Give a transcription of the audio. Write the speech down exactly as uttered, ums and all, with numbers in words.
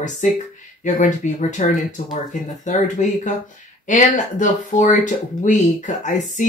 Sick, you're going to be returning to work in the third week. In the fourth week, I see.